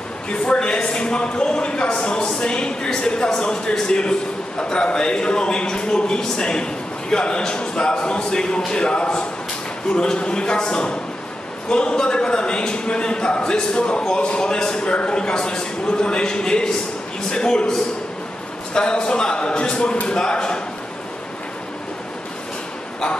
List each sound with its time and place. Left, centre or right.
0.3 s a man's voice: left
18.7 s a man's voice: left